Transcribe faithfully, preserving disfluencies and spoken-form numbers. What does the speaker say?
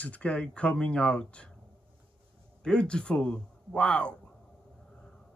Coming out. Beautiful. Wow.